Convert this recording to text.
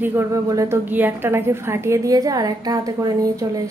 করবে বলে, তো গিয়ে একটা নাকি ফাটিয়ে দিয়েছে আর একটা হাতে করে নিয়ে চলে।